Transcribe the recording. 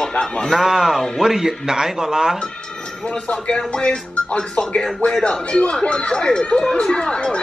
Not that much. Nah, what are you? Nah, I ain't gonna lie. You wanna start getting weird? I can start getting weirder. What you want? Come on, try it. What you want?